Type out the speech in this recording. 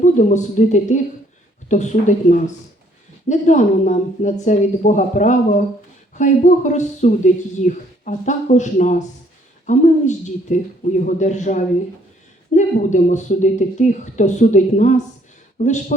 Будемо судити тих, хто судить нас. Не дано нам на це від Бога право, хай Бог розсудить їх, а також нас, а ми лиш діти у його державі. Не будемо судити тих, хто судить нас, лиш.